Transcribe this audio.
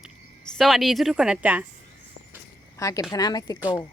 สวัสดีทุกๆคนนะจ๊ะ พาเก็บคะน้าเม็กซิโก